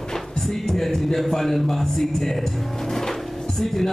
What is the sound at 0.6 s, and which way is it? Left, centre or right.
A man's voice, centre.